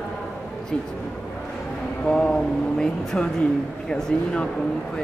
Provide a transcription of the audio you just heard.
Sì, un po' un momento di casino comunque.